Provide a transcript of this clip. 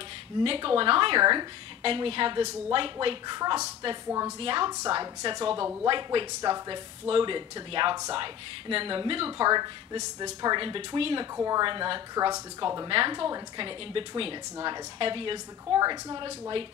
nickel and iron, and we have this lightweight crust that forms the outside, because that's all the lightweight stuff that floated to the outside. And then the middle part, this part in between the core and the crust, is called the mantle, and it's kind of in between. It's not as heavy as the core, it's not as light.